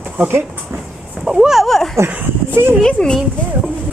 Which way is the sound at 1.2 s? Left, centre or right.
Centre.